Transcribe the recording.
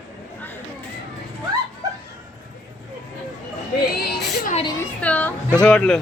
किती भारी दिसतं. कसं वाटलं?